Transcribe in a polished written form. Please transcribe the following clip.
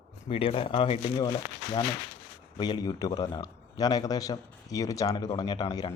വീഡിയോയുടെ ആ ഹെഡിങ് പോലെ ഞാൻ റിയൽ യൂട്യൂബർ തന്നെയാണ്. ഞാൻ ഏകദേശം ഈ ഒരു ചാനൽ തുടങ്ങിയിട്ടാണെങ്കിൽ.